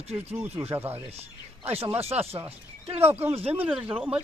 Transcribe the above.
2300 آو اَسہِ۔ اَسہِ سَمان 7000۔ تیٚلہِ گوٚو کٲم، زٔمیٖن رٔٹۍ۔